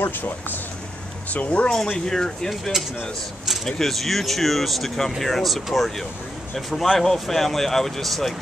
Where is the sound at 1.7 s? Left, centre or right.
Centre.